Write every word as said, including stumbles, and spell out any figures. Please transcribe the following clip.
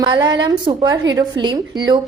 Malayalam super hero film.